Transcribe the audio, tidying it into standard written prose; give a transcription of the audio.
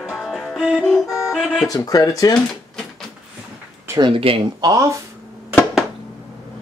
Put some credits in. Turn the game off.